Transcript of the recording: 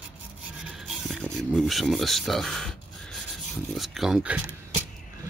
I can remove some of this stuff, some of this gunk.